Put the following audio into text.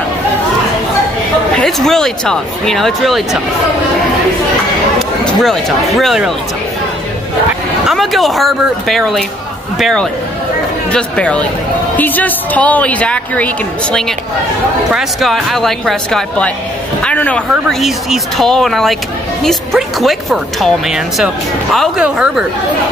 It's really tough. You know, it's really tough. It's really tough. Really, really tough. I'm going to go Herbert barely. Barely. Just barely. He's just tall. He's accurate. He can sling it. Prescott, I like Prescott, but I don't know. Herbert, he's tall, and he's pretty quick for a tall man, so I'll go Herbert.